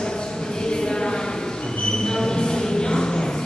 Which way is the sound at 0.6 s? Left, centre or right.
Centre.